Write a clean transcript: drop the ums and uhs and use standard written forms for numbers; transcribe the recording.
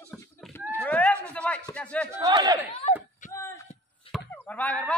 जाबाय जायासै। बारबाय बारबाय।